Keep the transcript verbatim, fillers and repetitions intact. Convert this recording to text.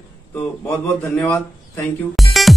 तो बहुत बहुत धन्यवाद, thank you.